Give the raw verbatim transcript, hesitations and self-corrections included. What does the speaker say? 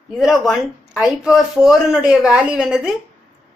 இதில் ஒன் ஐ power ஃபோருனுடைய value என்னது?